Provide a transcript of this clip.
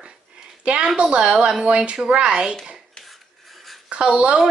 Down below, I'm going to write